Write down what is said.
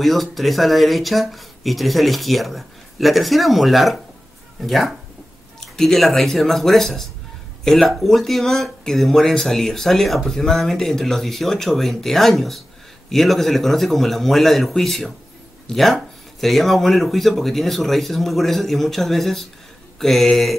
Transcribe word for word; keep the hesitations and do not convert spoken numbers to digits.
Tres a la derecha y tres a la izquierda. La tercera molar, ¿ya? Tiene las raíces más gruesas. Es la última que demora en salir. Sale aproximadamente entre los dieciocho o veinte años. Y es lo que se le conoce como la muela del juicio, ¿ya? Se le llama muela del juicio porque tiene sus raíces muy gruesas y muchas veces eh,